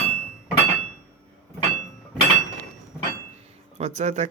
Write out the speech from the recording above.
Оце.